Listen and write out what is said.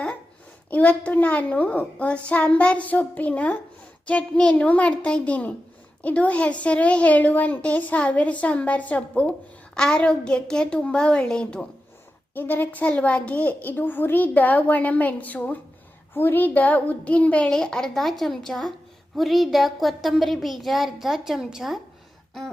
ಇವತ್ತು ನಾನು ಸಾಂಬಾರು ಸೊಪ್ಪಿನ ಚಟ್ನಿಯನ್ನು ಮಾಡ್ತಾಯಿದ್ದೀನಿ. ಇದು ಹೆಸರೇ ಹೇಳುವಂತೆ ಸಾವಿರ ಸಾಂಬಾರು ಸೊಪ್ಪು ಆರೋಗ್ಯಕ್ಕೆ ತುಂಬ ಒಳ್ಳೆಯದು. ಇದರ ಸಲುವಾಗಿ ಇದು ಹುರಿದ ಒಣಮೆಣಸು, ಹುರಿದ ಉದ್ದಿನಬೇಳೆ ಅರ್ಧ ಚಮಚ, ಹುರಿದ ಕೊತ್ತಂಬರಿ ಬೀಜ ಅರ್ಧ ಚಮಚ.